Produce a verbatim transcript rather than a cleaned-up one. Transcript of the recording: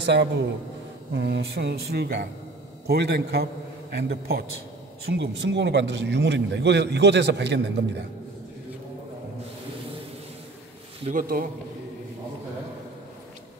Of 음, 술가 golden cup and pot, 순금, 순금으로 만들어진 유물입니다. 이곳에서, 이곳에서 발견된 겁니다. 그리고 또.